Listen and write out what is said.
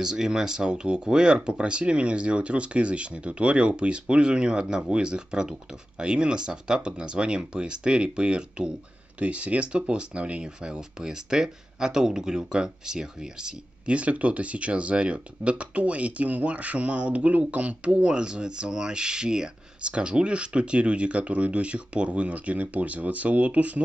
Из MS Outlook Ware попросили меня сделать русскоязычный туториал по использованию одного из их продуктов, а именно софта под названием PST Repair Tool, то есть средство по восстановлению файлов PST от Outlook всех версий. Если кто-то сейчас заорет: «Да кто этим вашим Outlook'ом пользуется вообще?» Скажу лишь, что те люди, которые до сих пор вынуждены пользоваться Lotus.